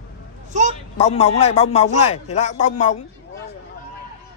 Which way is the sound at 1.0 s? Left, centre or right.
Centre.